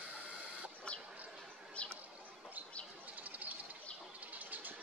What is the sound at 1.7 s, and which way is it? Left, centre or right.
Bird, left.